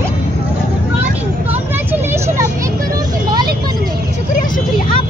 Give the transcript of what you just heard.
रानी, congratulation, आप 1 करोड़ की मालिक बन गई। शुक्रिया शुक्रिया। आप।